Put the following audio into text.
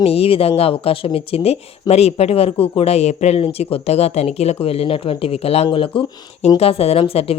ఈ విధంగా అవకాశం ఇచ్చింది. మరి ఇప్పటి వరకు కూడా ఏప్రిల్ నుంచి కొత్తగా తనిఖీలకు వెళ్ళినటువంటి వికలాంగులకు ఇంకా సదరం సర్టిఫికేట్.